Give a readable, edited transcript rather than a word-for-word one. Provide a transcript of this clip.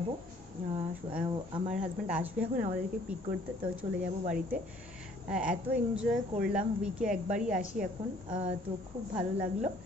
আমার হাজব্যান্ড আসবে এখন আমাদেরকে পিক করতে, তো চলে যাব বাড়িতে। এত এনজয় করলাম, উইকে একবারই আসি এখন, তো খুব ভালো লাগলো।